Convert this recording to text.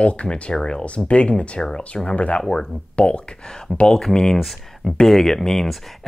Bulk materials, big materials. Remember that word, bulk. Bulk means big. It means